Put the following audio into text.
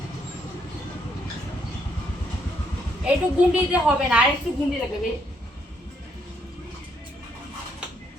একটু গুন্ডিতে হবে না, আর একটু গুন্ডি লাগবে।